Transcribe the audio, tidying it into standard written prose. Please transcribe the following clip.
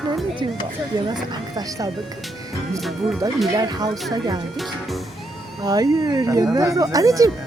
Anneciğim yemez arkadaşlar, bakın. Biz burada Miller House'a geldik. Hayır, yemez o. Anneciğim.